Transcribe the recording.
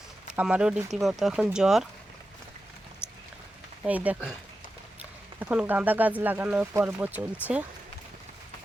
আমারও রীতিমতো এখন জ্বর। এই দেখো, এখন গাঁদা গাছ লাগানোর পর্ব চলছে।